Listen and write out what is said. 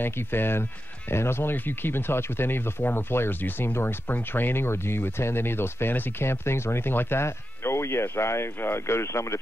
Yankee fan, and I was wondering if you keep in touch with any of the former players. Do you see them during spring training, or do you attend any of those fantasy camp things or anything like that? Oh, yes. I go to some of the